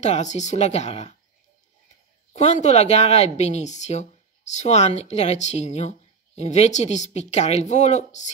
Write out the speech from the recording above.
Concentrarsi sulla gara. Quando la gara ebbe inizio, Swan, il re cigno, invece di spiccare il volo, si